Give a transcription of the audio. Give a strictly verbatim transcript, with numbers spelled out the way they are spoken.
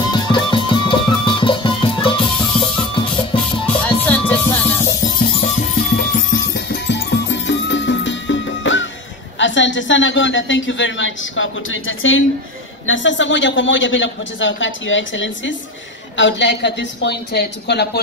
Asante sana. Asante sana Gonda, thank you very much kwa kutu entertain. Na sasa moja kwa moja bila kupoteza wakati, Your Excellencies, I would like at this point uh, to call upon.